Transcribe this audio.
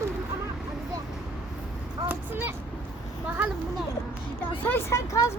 Buldum ama Avize. Altını bakalım bu ne ya? Ya sen kazma.